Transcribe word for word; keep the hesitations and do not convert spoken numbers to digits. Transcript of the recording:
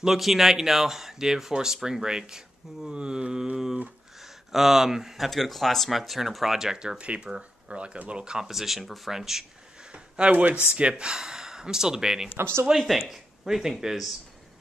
Low key night, you know, day before spring break. Ooh. Um, I have to go to class tomorrow to turn a project or a paper or like a little composition for French. I would skip. I'm still debating. I'm still, what do you think? What do you think, Biz?